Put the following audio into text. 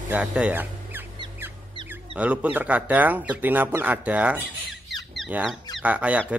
Nggak ada ya. Walaupun terkadang betina pun ada ya, kayak.